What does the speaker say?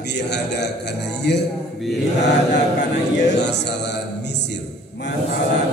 Bihada kana ieu. Bihada kana ieu. Masalah misil. Masalah.